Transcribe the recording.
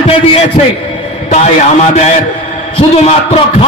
দিয়েছে। তাই আমাদের শুধুমাত্র।